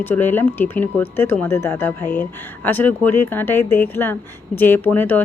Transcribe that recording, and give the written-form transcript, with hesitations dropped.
চলে এলাম টিফিন করতে তোমাদের দাদা ভাইয়ের। আসলে ঘড়ির কাঁটায় দেখলাম যে 9:45।